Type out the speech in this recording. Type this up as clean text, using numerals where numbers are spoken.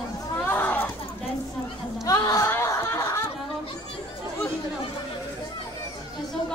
እንዳይሳካላት ትዳሯ ፍትት እንዲል ነው። ከሰው።